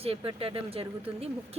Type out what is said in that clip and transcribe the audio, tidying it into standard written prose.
చేపట్టడం జరుగుతుంది. ముఖ్య